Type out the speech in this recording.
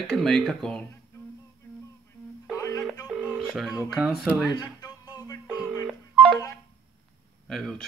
I can make a call. So I will cancel it. I will